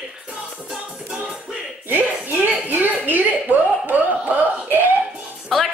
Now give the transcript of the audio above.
Yeah, get it. Whoa, whoa, whoa, yeah. Alexa.